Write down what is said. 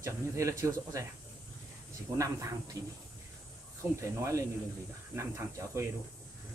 Chấm như thế là chưa rõ ràng. Chỉ có 5 thằng thì không thể nói lên được gì cả, 5 thằng chả thuê đâu.